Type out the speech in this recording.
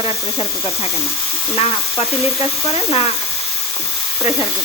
আর pressure cooker থাকে না, না পাতিলের কাজ করে না প্রেশার কুকার।